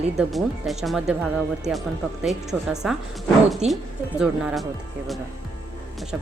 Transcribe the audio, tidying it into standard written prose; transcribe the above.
दबून त्याच्या मध्यभागावरती आपण फक्त एक छोटासा मोती जोडणार आहोत. हे बघा, अशा.